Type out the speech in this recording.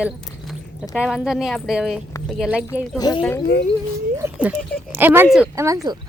તો કાંઈ વાંધો નહીં, આપણે હવે પગે લાગી આવી. એ માનસુ, એ માનસુ.